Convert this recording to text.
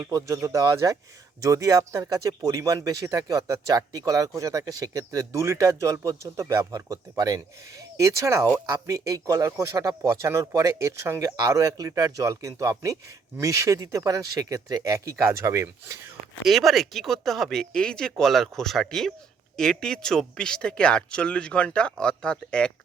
পর্যন্ত দেওয়া যায়। যদি আপনার কাছে পরিমাণ বেশি থাকে, অর্থাৎ 4টি কলার খোসা থাকে, সেক্ষেত্রে 2 লিটার জল পর্যন্ত ব্যবহার করতে পারেন। এছাড়াও আপনি এই কলার খোসাটা পচানোর পরে এর সঙ্গে আরও 1 লিটার জল কিন্তু আপনি মিশিয়ে দিতে পারেন, সেক্ষেত্রে একই কাজ হবে। এবারে কি করতে হবে, এই যে কলার খোসাটি, এটি 24 থেকে 48 ঘন্টা, অর্থাৎ 1